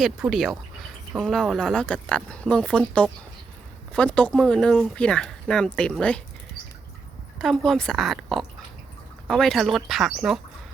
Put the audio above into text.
ฮ็ดผู้เดียวของเราแล้วเราก็ตัดเบิ่งฝนตก ฝนตกมื้อหนึ่งพี่น่ะน้ำเต็มเลย ทำความสะอาดออก เอาไว้ถ้ารดผักเนาะ